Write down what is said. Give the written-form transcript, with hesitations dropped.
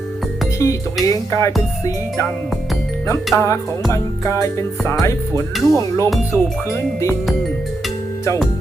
ที่ตัวเองกลายเป็นสีดำ น้ำตาของมันกลายเป็นสายฝนล่วงลงสู่พื้นดิน เจ้า